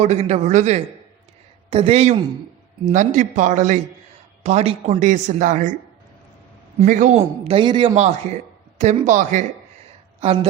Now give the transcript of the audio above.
ஓடுகின்ற பொழுது ததேயும் நன்றி பாடலை பாடிக்கொண்டே சென்றார்கள். மிகவும் தைரியமாக தெம்பாக அந்த